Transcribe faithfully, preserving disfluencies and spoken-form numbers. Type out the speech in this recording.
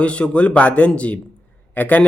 সুগুল বাদেন জীব। এখানে।